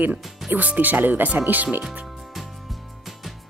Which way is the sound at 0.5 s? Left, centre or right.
Right.